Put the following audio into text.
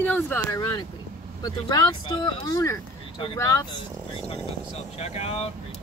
Knows about, ironically. But the Ralph's store owner, Are you talking about the self-checkout?